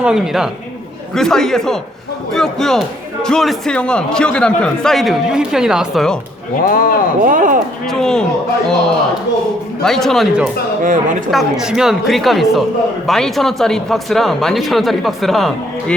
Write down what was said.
상황입니다. 그 사이에서 꾸역꾸역 듀얼리스트의 영광 기억의 단편 사이드 유희편이 나왔어요. 와. 좀 12,000원이죠. 네, 12,000원. 딱 치면 그립감이 있어. 12,000원짜리 박스랑 16,000원짜리 박스랑.